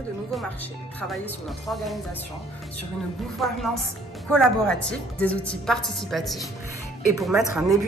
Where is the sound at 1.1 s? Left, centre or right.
Centre.